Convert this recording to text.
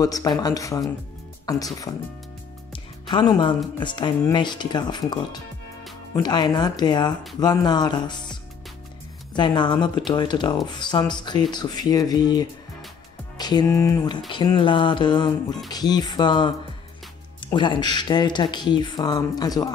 Kurz beim Anfang anzufangen. Hanuman ist ein mächtiger Affengott und einer der Vanaras. Sein Name bedeutet auf Sanskrit so viel wie Kinn oder Kinnlade oder Kiefer oder entstellter Kiefer, also